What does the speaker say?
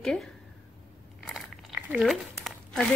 ಇದು ಅದೇ.